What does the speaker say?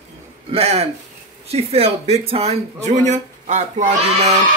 Man, she failed big time. Junior, I applaud you, man.